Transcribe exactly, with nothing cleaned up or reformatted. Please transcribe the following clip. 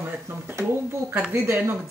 Nogometnom klubu, kad vide jednog.